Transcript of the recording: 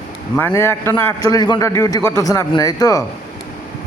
মানে একটা না 48 ঘন্টা ডিউটি করতেছেন আপনি, এই তো?